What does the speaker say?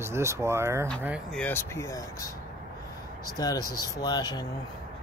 Is this wire, right? The SPX. Status is flashing.